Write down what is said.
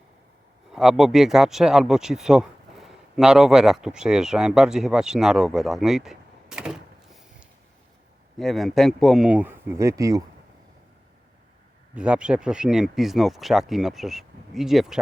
Albo biegacze, albo ci, co na rowerach tu przejeżdżają. Bardziej chyba ci na rowerach. No i nie wiem, pękło mu, wypił. Za przeproszeniem piznął w krzaki. No przecież idzie w krzaki.